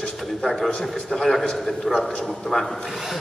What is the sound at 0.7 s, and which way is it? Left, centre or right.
A man's voice, centre.